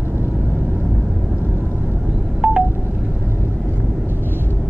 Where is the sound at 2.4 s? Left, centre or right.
Right.